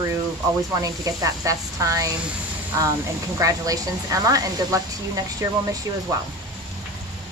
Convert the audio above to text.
Always wanting to get that best time. And congratulations, Emma, and good luck to you next year. We'll miss you as well.